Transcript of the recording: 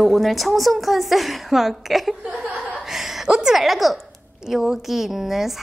오늘 청순 컨셉에 맞게 웃지 말라고! 여기 있는